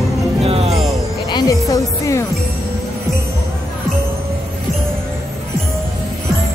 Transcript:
No. It ended so soon.